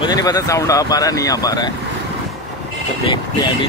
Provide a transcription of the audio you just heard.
मुझे नहीं पता साउंड आ पा रहा है नहीं आ पा रहा है, तो देखते हैं अभी।